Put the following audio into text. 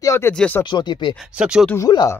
Yo te di e sanksyon te pè. Sanksyon yo toujou la.